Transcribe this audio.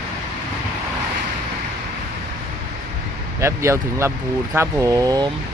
แป๊บเดียวถึงลำพูนครับผม